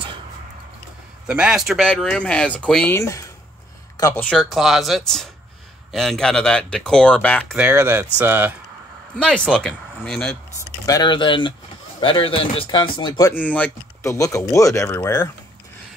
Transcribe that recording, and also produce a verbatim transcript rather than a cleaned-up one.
The master bedroom has a queen, a couple shirt closets, and kind of that decor back there that's uh, nice looking. I mean, it's better than better than just constantly putting like the look of wood everywhere.